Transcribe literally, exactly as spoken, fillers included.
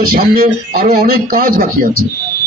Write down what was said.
সামনে আরো অনেক কাজ বাকি আছে।